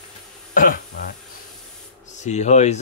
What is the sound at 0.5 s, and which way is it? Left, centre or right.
Throat clearing, left.